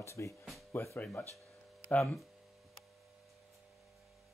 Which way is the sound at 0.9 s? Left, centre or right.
Left.